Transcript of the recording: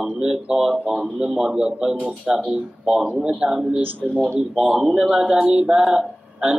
قانون کار، قانون مالیات های مستقیم، قانون تامین اجتماعی، قانون مدنی و.